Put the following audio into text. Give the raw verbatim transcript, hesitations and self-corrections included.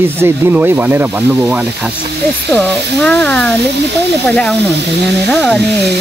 चाहिँ दिनु है भनेर भन्नुभयो उहाँले खास? यस्तो, उहाँले पनि पहिले पहिले आउनुहुन्थ्यो यहाँनिर अनि।